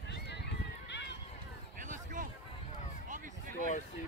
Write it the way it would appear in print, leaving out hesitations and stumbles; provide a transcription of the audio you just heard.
Hey, let's go. Let's go, RC.